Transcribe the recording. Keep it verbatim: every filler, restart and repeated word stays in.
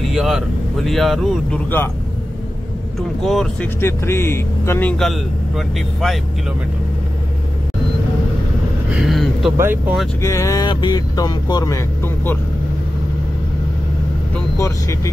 Huliyar Huliyaru Durga Tumkur sixty three Kunigal twenty five kilometre. तो भाई पहुंच गए हैं अभी टुमकुर में, टुमकुर टुमकुर सिटी।